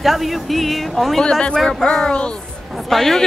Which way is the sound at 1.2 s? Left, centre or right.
Left.